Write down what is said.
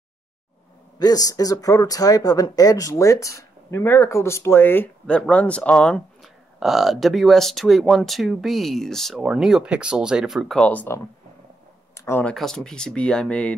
This is a prototype of an edge-lit numerical display that runs on WS2812Bs, or NeoPixels, Adafruit calls them, on a custom PCB I made.